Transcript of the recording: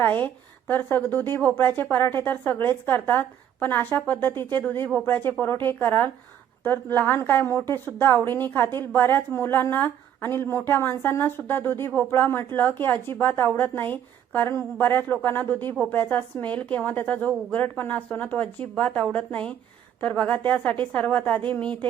आहे. तर दुधी भोपळ्याचे पराठे तर सगळेच करतात, पण अशा पद्धतीचे दुधी भोपळ्याचे परोठे कराल तर लहान काय मोठेसुद्धा आवडीने खातील. बऱ्याच मुलांना आणि मोठ्या माणसांनासुद्धा दुधी भोपळा म्हटलं की अजिबात आवडत नाही, कारण बऱ्याच लोकांना दुधी भोपळ्याचा स्मेल किंवा त्याचा जो उग्रटपणा असतो ना तो अजिबात आवडत नाही. तर बघा, त्यासाठी सर्वात आधी मी इथे